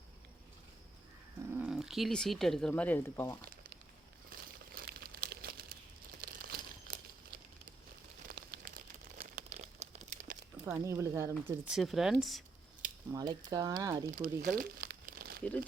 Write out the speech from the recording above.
கிளி சீட்டு எடுக்கிற மாதிரி எடுத்து போவான். பனி விழுக ஆரம்பிச்சிருச்சு ஃப்ரெண்ட்ஸ். மழைக்கான அறிகுறிகள்.